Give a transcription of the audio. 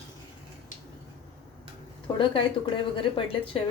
थोडं काही तुकडे वगैरे पडलेत.